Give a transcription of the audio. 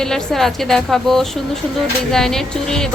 জুয়েলার্সের আজকে দেখাবো সুন্দর সুন্দর ডিজাইনের চুড়ির।